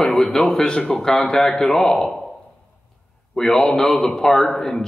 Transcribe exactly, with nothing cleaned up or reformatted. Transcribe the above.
With no physical contact at all. We all know the part in